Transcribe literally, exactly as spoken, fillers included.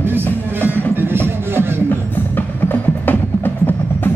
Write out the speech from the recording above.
Mézy-Moulins et le Champ de la Reine.